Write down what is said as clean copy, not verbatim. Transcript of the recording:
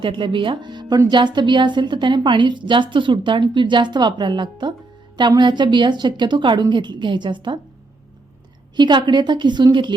त्यातल्या बिया, पण जास्त बिया असेल तर त्याने पाणी जास्त सुटतं आणि पीठ जास्त वापरायला लागतं, त्यामुळे याच्या बिया शक्यतो काढून घ्यायच्या असतात. ही काकडी आता खिसून घेतली.